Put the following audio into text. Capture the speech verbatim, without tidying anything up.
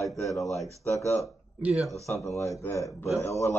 Like that, or like stuck up, Yeah. or something like that. But Yep. or.